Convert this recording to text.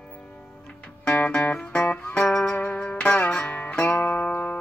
(no speech)